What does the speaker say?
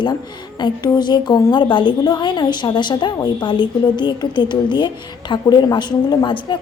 একটু যে গঙ্গার বালিগুলো হয় না, ওই সাদা সাদা ওই বালিগুলো দিয়ে একটু তেঁতুল দিয়ে ঠাকুরের বাসনগুলো মাজলে।